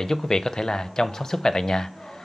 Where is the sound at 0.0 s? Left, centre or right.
Centre.